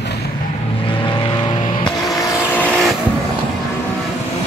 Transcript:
(no speech)